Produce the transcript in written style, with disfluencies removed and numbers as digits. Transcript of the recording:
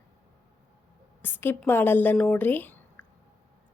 Skip ಮಾಡಲ್ಲ ನೋಡ್ರಿ.